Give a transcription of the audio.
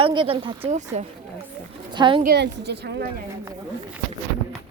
자연계단 다 찍었어요. 알았어. 자연계단 진짜 장난이 아닌데요.